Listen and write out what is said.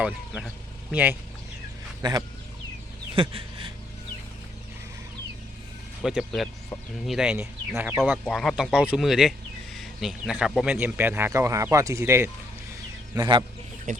นี่นะครับเมีย นะครับ ก็จะเปิดนี่ได้นี่นะครับ เพราะว่ากล่องเขาต้องเป่าซุมือเด้ นี่นะครับบ่แม่น M8 หา9หาพ่อที่สิได้ นะครับเป็น